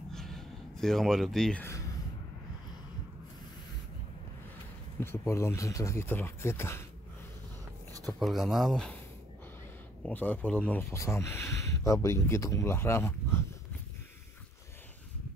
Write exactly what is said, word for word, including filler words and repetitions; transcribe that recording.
Se llevan varios días. No sé por dónde entra. Aquí está la horqueta. Aquí está para el ganado. Vamos a ver por dónde nos pasamos. Está brinquito como la rama.